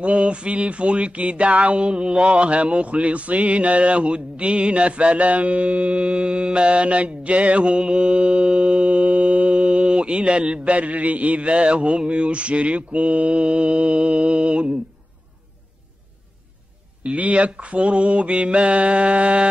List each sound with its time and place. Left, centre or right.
0.0 s music: right
17.0 s music: right